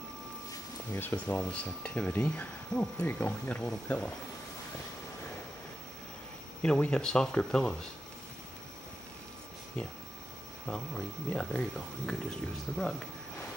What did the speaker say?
I guess with all this activity, oh, there you go. You got a little pillow. You know, we have softer pillows. Yeah. Well, or yeah, there you go. You could just use the rug.